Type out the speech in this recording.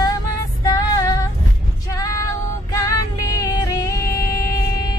Semesta jauhkan diri.